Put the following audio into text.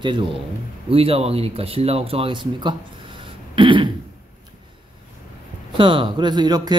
백제죠. 의자왕이니까 신라 걱정하겠습니까? 자, 그래서 이렇게.